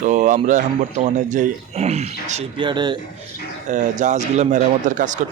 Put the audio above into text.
তো আমরা এখন বর্তমানে যেই শিপইয়ার্ডে জাহাজগুলো মেরামতের কাজ।